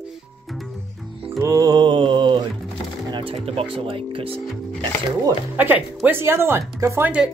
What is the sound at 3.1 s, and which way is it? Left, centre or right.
Speech, right.